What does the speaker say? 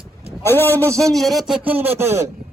Ayağımızın yere takılmadığı,